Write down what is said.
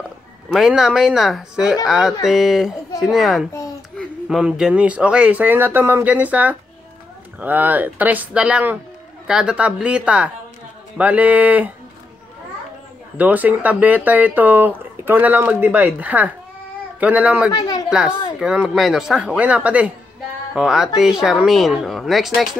May na, may na. Si ate, sino yan? Ma'am Janice. Okay, sa'yo na to, Ma'am Janice, ha. Tres na lang kada tablita. Bale, dosing tableta ito. Ikaw na lang mag-divide, ha? Ikaw na lang mag-plus. Ikaw na lang mag-minus, ha? Okay na, pade. O, Ate Charmaine. O, next, next.